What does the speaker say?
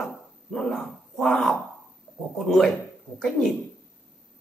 Nó là khoa học của con người, của cách nhìn.